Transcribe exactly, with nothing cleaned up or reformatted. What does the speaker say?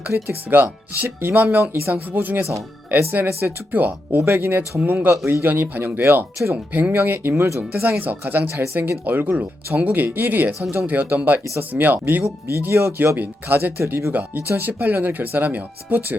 크리틱스가 십이만 명 이상 후보 중에서 에스엔에스의 투표와 오백 인의 전문가 의견이 반영되어 최종 백 명의 인물 중 세상에서 가장 잘생긴 얼굴로 정국이 일 위에 선정되었던 바 있었으며, 미국 미디어 기업인 가제트 리뷰가 이천십팔 년을 결산하며 스포츠,